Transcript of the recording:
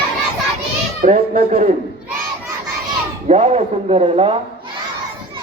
प्रयत्न करीन. या वसुंधरेला.